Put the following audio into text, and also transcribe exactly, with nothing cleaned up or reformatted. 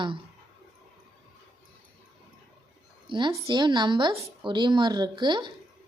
Same numbers ஒரே மாதிரி இருக்குது.